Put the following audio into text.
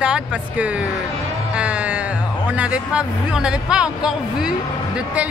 Parce que on n'avait pas encore vu de tels.